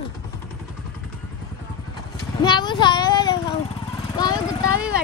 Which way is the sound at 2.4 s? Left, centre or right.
Centre.